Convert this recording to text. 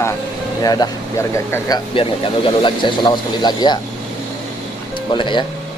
Ya udah, biar nggak kakak, biar nggak galau-galau lagi, saya sholawat sekali lagi ya. Boleh, Kak, ya?